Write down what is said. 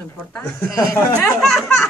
Importa.